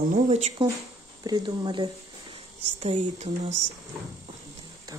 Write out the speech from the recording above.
Микроволновочку придумали. Стоит у нас.